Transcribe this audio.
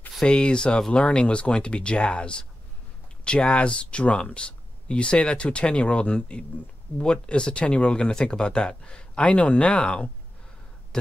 Phase of learning was going to be jazz. Jazz drums. You say that to a 10-year-old, and what is a 10-year-old going to think about that? I know now.